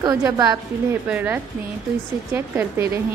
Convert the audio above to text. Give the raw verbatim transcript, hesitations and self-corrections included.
को जब आप चूल्हे पर रख दें तो इसे चेक करते रहें।